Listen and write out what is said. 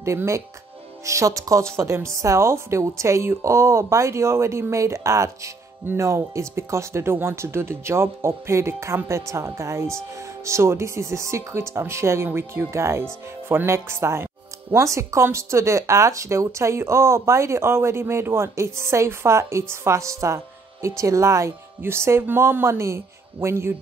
They make shortcuts for themselves. They will tell you, oh, buy the already made arch. No, it's because they don't want to do the job or pay the carpenter, guys. So this is a secret I'm sharing with you guys for next time. Once it comes to the arch, they will tell you, oh, buy the already made one. It's safer, it's faster. It's a lie. You save more money when you